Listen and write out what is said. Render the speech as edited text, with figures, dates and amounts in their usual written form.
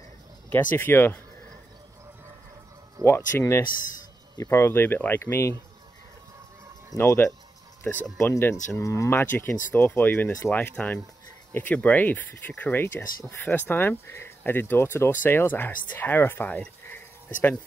I guess if you're watching this, you're probably a bit like me. Know that there's abundance and magic in store for you in this lifetime. If you're brave, if you're courageous. The first time I did door-to-door sales, I was terrified. I spent